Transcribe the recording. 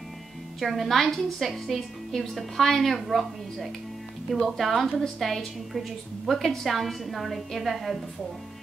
During the 1960s, he was the pioneer of rock music. He walked out onto the stage and produced wicked sounds that no one had ever heard before.